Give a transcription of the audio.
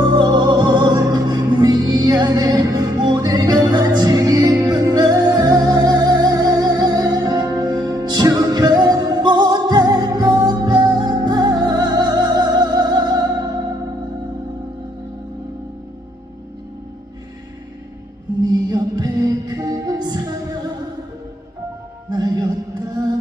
미안해 오늘같이 기쁜 날 축하 못할 것 같아. 네 옆에 그 사람 나였다.